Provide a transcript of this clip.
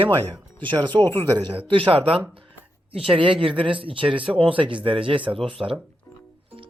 Klimayı dışarısı 30 derece. Dışarıdan içeriye girdiniz. İçerisi 18 derece ise dostlarım.